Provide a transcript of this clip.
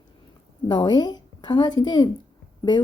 너의 강아지는 매우.